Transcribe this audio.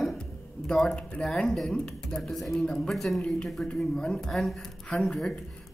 Dot randint, that is any number generated between 1 and 100.